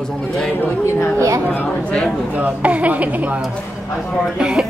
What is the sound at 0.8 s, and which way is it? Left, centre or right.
Speech, left.